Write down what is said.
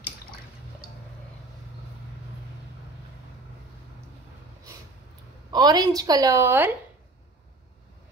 Orange color.